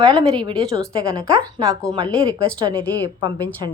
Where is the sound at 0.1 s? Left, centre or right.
Centre.